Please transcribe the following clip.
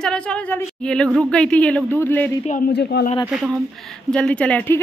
चलो चलो जल्दी। ये लोग रुक गई थी, ये लोग दूध ले रही थी और मुझे कॉल आ रहा था तो हम जल्दी चले आए, ठीक है।